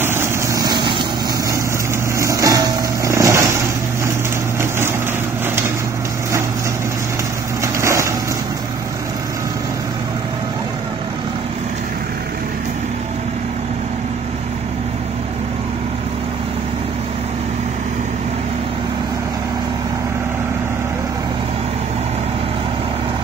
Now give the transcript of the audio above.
(no speech)